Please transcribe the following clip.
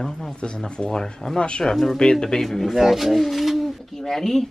I don't know if there's enough water. I'm not sure. I've never bathed a baby before. Exactly. You ready?